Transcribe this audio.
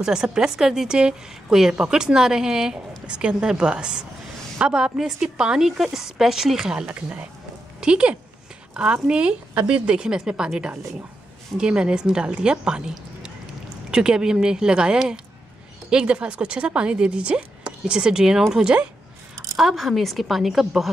ऐसा प्रेस कर दीजिए, कोई एयर पॉकेट्स ना रहें इसके अंदर। बस अब आपने इसके पानी का स्पेशली ख्याल रखना है, ठीक है। आपने अभी देखिए मैं इसमें पानी डाल रही हूँ, ये मैंने इसमें डाल दिया पानी, क्योंकि अभी हमने लगाया है। एक दफ़ा इसको अच्छा सा पानी दे दीजिए, नीचे से ड्रेन आउट हो जाए। अब हमें इसके पानी का बहुत